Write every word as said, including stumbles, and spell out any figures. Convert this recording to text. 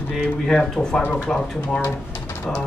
Today, we have till five o'clock tomorrow. Uh,